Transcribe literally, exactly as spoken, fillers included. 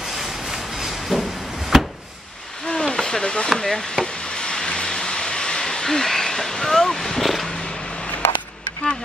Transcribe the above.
Oh, zo, dat was hem weer. Oh.